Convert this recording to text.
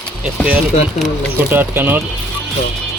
Spare সুতো আটকানোর। সুতো আটকানোর।